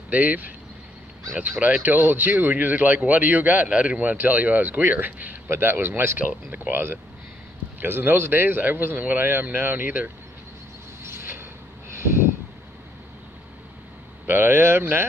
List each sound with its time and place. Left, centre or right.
0.1 s speech: right
1.6 s speech: right
5.5 s a man's voice: right
6.1 s speech: right
6.7 s a man's voice: right
11.1 s a sound: right
14.2 s a man's voice: right